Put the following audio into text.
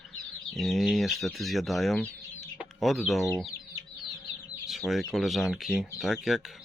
I niestety zjadają od dołu swoje koleżanki, tak jak